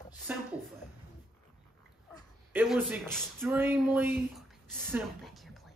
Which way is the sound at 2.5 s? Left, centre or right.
Centre.